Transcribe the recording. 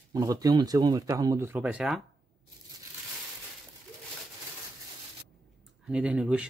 ونغطيهم ونسيبهم يرتاحوا لمدة ربع ساعة. هندهن الوش.